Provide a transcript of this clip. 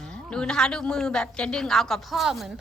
ดูนะคะ ดูมือแบบจะดึงเอากับพ่อเหมือน